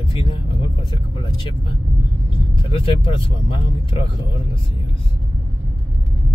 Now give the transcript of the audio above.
Josefina, mejor conocida como la Chepa. Saludos también para su mamá, muy trabajadora la señora.